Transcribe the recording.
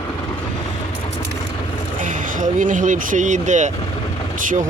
А він глибше йде. Чого?